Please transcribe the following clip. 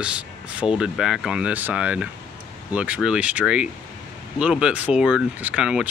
Folded back on this side looks really straight, a little bit forward, just kind of what